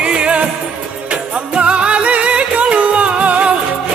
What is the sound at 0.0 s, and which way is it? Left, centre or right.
Music, right.